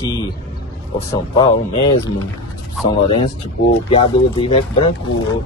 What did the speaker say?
Ou São Paulo mesmo, tipo São Lourenço, tipo o piá do Iveco Branco.